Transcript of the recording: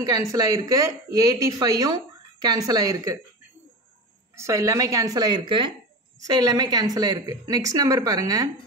Cancel ஆகிருக்கு, 85யும் cancel ஆகிருக்கு. So எல்லாமே கேன்சல் ஆகிருக்கு. ஸோ எல்லாமே கேன்சல் ஆகிருக்கு. நெக்ஸ்ட் நம்பர் பாருங்கள்.